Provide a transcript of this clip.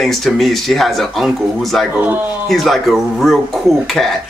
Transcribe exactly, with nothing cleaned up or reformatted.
Things to me, she has an uncle who's like a he's like a real cool cat.